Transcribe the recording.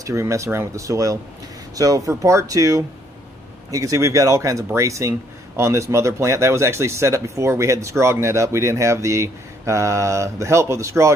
We mess around with the soil. So for part two, you can see we've got all kinds of bracing on this mother plant. That was actually set up before we had the Scrog net up. We didn't have the help of the Scrog.